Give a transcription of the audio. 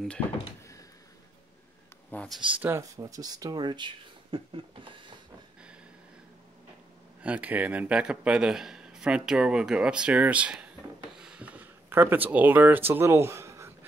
And lots of stuff, lots of storage. Okay, and then back up by the front door, we'll go upstairs. Carpet's older. It's a little